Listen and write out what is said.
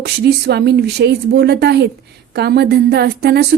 श्री स्वामींविषयीच बोलत आहेत. कामधंदा असताना.